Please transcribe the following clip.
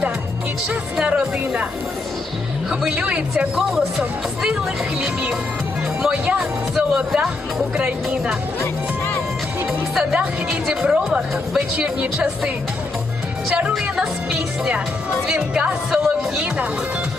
І чесна родина. Хвилюється колосом стиглих хлібів моя золота Україна. В садах і дібровах в вечірні часи чарує нас пісня дзвінка солов'їна.